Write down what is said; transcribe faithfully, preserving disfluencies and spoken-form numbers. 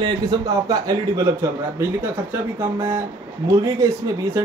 किस्म का आपका L E D bulb चल रहा है, बिजली का खर्चा भी कम है, मुर्गी के इसमें बीस।